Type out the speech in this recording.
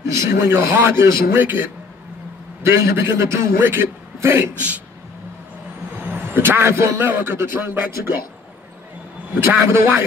You see, when your heart is wicked, then you begin to do wicked things. The time for America to turn back to God. The time for the White